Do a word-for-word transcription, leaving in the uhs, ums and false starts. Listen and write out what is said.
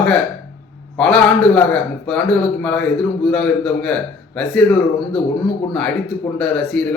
பல ஆண்டுகளாக, முப்பது ஆண்டுகளுக்கு மேலாக எதிரும் புதிராக இருந்தவங்க ரசிகர்கள் வந்து ஒன்றுக்கு ஒன்று அடித்து கொண்ட ரசிகர்கள்.